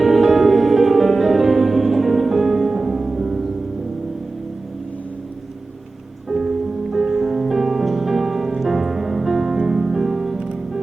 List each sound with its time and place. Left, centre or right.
0.0 s music: centre
6.2 s music: centre
10.3 s music: centre